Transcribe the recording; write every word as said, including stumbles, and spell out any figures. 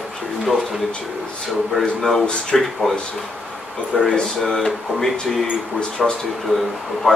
Endorsed on it, so there is no strict policy, but there is a committee who is trusted uh, by.